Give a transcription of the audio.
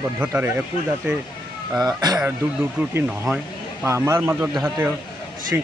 বদ্ধতাৰে একো যাতে দুৰ্ত্ৰুটি নহয় বা আমাৰ মাজত যাতে।